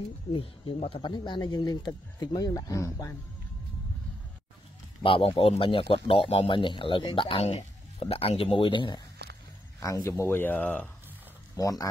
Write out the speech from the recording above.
នេះយើងបត់តែប៉ុណ្្នេះបានហើយយើងលាងទឹកតិចមកយើងដាក់បាន។ បាទបងប្អូនមិញគាត់ដកមកមិញនេះឥឡូវគាត់ដាក់អាំងជាមួយនេះអាំងជាមួយមន់។